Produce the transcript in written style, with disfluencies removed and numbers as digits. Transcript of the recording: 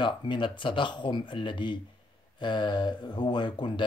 من التضخم الذي هو يكون.